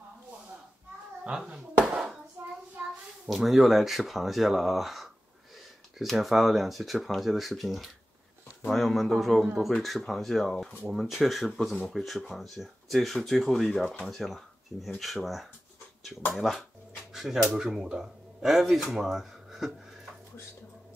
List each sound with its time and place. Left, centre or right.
1.9 s hands: centre
2.8 s a sound: right
3.3 s speech: centre
10.9 s speech: centre
17.1 s dog: centre
17.6 s speech: centre